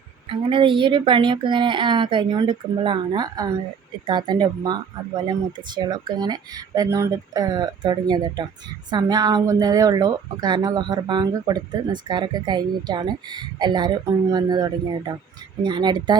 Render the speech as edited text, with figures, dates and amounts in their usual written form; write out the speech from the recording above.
അങ്ങനെ ഈ ഒരു പണിയൊക്കെ ഇങ്ങനെ കഴിഞ്ഞുകൊണ്ട് നിൽക്കുമ്പോഴാണ് ഇത്താത്തന്റെ ഉമ്മ അതുപോലെ മുത്തശ്ശികളൊക്കെ ഇങ്ങനെ വന്നുകൊണ്ട് തുടങ്ങിയത് കേട്ടോ. സമയം ആകുന്നതേ ഉള്ളൂ. കാരണം ളുഹർ ബാങ്ക് കൊടുത്ത് നിസ്കാരമൊക്കെ കഴിഞ്ഞിട്ടാണ് എല്ലാവരും വന്ന് തുടങ്ങിയത് കേട്ടോ. ഞാനടുത്ത.